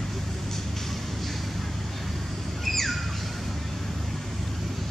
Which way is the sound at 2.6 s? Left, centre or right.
Centre.